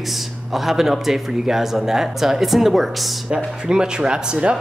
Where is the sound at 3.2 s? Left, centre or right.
Right.